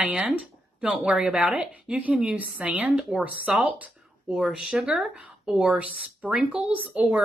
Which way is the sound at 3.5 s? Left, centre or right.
Centre.